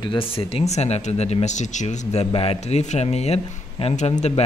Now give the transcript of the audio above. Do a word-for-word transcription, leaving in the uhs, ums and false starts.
To the settings, and after that you must choose the battery from here, and from the